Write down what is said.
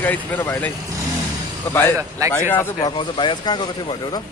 Guys मेरो भाइलाई। भाइको आज भ्लग आउँछ। भाइ आज कहाँ गएको थियो भन्यो त?